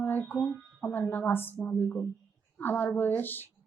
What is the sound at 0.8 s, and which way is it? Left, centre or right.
A woman's voice, left.